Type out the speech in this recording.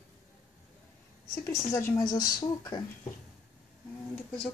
Se precisar de mais açúcar, depois eu